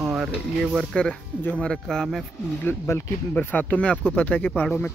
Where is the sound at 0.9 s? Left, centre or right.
Centre.